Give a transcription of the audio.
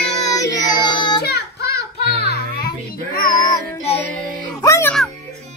You. Happy birthday.